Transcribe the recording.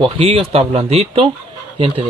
Guajillo está blandito, diente de